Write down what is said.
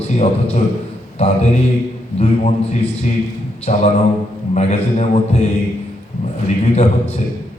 অথচ তাদেরই দুই মন্ত্রী স্ত্রী চালানো ম্যাগাজিনের মধ্যে এই রিভিউটা হচ্ছে।